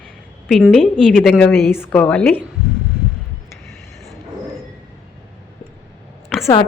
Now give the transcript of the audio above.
పిండి ఈ విధంగా వేసుకోవాలి. సో.